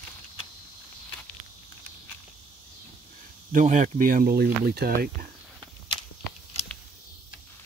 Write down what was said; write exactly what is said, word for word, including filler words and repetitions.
Don't have to be unbelievably tight.